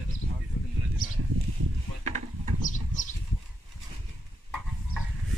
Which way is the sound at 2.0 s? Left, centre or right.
Centre.